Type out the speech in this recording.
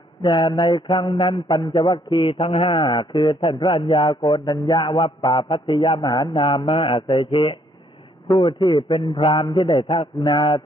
ในครั้งนั้นปัญจวัคคีย์ทั้งห้าคือท่านพระอัญญาโกณฑัญญะวัปปาภัททิยมหานามะอเสชิ ผู้ที่เป็นพราหมณ์ที่ได้ทักนา